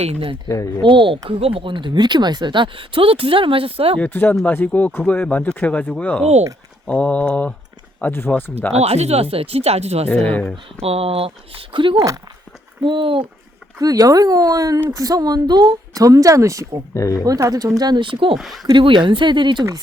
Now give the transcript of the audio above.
있는. 예, 예. 그거 먹었는데 왜 이렇게 맛있어요? 저도 두 잔을 마셨어요. 예, 두 잔 마시고 그거에 만족해가지고요. 오, 아주 좋았습니다. 아침이. 아주 좋았어요. 진짜 아주 좋았어요. 예. 그리고 뭐 그 여행 온 구성원도 점잖으시고, 예, 예. 다들 점잖으시고, 그리고 연세들이 좀.